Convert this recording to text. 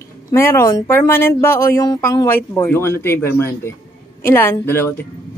Meron. Permanent ba o yung pang whiteboard? Yung ano te, permanente. Ilan? Dalawa te.